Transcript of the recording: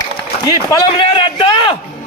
ఈ పలమనేరు అడ్డా.